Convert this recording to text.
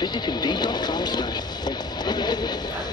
Visit Indeed.com/